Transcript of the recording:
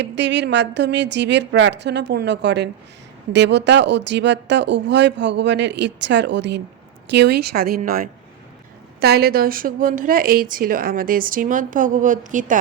দেবদেবীর মাধ্যমে জীবের প্রার্থনা পূর্ণ করেন। দেবতা ও জীবাত্মা উভয় ভগবানের ইচ্ছার অধীন, কেউই স্বাধীন নয়। তাহলে দর্শক বন্ধুরা, এই ছিল আমাদের শ্রীমদ্ ভগবদ্ গীতা।